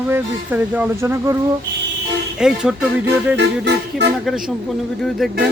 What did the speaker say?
হবে বিস্তারিত আলোচনা করব এই ছোট্ট ভিডিওতে। ভিডিওটি স্কিপ না করে সম্পূর্ণ ভিডিও দেখবেন।